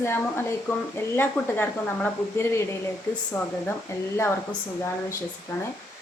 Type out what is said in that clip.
അസ്സലാമു അലൈക്കും. എല്ലാ കൂട്ടുകാർക്കും നമ്മളെ പുതിയൊരു വീഡിയോയിലേക്ക് സ്വാഗതം. എല്ലാവർക്കും സുഖമാണ് വിശ്വസിക്കുകയാണ്.